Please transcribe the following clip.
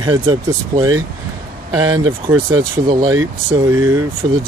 Heads-up display, and of course that's for the light, so you for the